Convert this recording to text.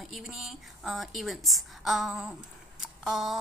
Evening events.